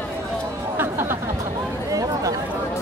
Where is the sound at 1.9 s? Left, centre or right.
Right.